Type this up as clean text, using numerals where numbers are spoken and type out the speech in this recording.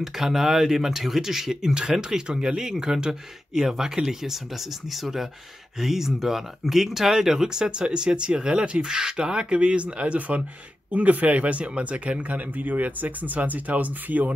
Kanal, den man theoretisch hier in Trendrichtung ja legen könnte, eher wackelig ist und das ist nicht so der Riesenburner. Im Gegenteil, der Rücksetzer ist jetzt hier relativ stark gewesen, also von ungefähr, ich weiß nicht, ob man es erkennen kann im Video jetzt, 26.400.